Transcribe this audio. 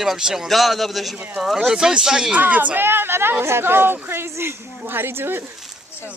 Да, она подожди, вот так. That's so cheap. Oh man, and I have to go crazy. Well, how do you do it?